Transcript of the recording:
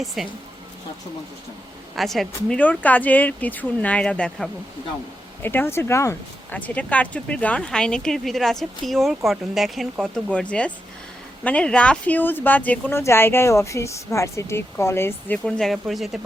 Same. 750 টাকা। আচ্ছা, mirror কাজের কিছু নায়রা দেখাবো। গাউন। এটা হচ্ছে গাউন। আচ্ছা, এটা কারচুপির গাউন, হাইনেকের ভিতরে আছে, পিওর কটন। দেখেন কত গর্জিয়াস, মানে রাফ ইউজ বা যে কোনো জায়গায়, office, varsity, college, যে কোনো জায়গায় পরে যেতে।